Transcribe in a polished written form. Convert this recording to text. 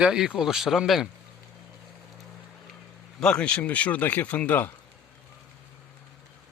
İlk oluşturan benim. Bakın şimdi şuradaki fındığa.